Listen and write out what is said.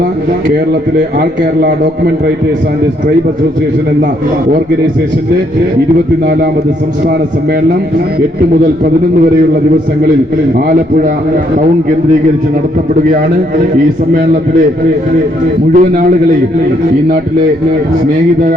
കേരളത്തിലെ All Kerala Document Writers and Scribe Association എന്ന ഓർഗനൈസേഷന്റെ 24-ാമത് സംസ്ഥാന സമ്മേളനം 8 മുതൽ 11 വരെയുള്ള ദിവസങ്ങളിൽ ആലപ്പുഴ ടൗൺ കേന്ദ്രീകരിച്ച് നടത്തപ്പെടുകയാണ്. ഈ സമ്മേളനത്തിലെ മുഴുവൻ ആളുകളെയും ഈ നാട്ടിലെ സ്നേഹിത.